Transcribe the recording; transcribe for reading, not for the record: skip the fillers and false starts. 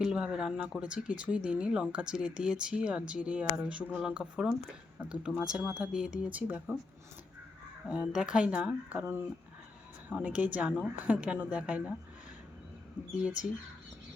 সিম্পলভাবে রান্না করেছি, কিছুই দিইনি। লঙ্কা চিড়ে দিয়েছি আর জিরে আর ওই শুকনো লঙ্কা ফোড়ন আর দুটো মাছের মাথা দিয়ে দিয়েছি। দেখো, দেখাই না কারণ অনেকেই জানো কেন দেখাই না, দিয়েছি।